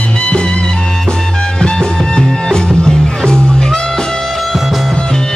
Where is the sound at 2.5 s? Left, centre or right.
Centre.